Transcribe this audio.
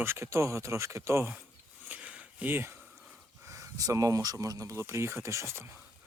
Трошки того, трошки того. І самому, щоб можна було приїхати щось там.